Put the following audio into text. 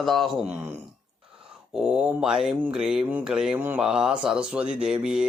Om I'm cream க்ளீம் மகா சரஸ்வதி தேவியே.